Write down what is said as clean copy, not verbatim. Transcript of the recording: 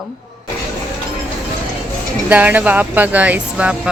ഇതാണ് വാപ്പ ഗൈസ്, വാപ്പ.